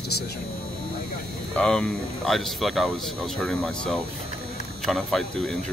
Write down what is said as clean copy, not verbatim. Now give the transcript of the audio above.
Decision. I just feel like I was hurting myself, trying to fight through injury.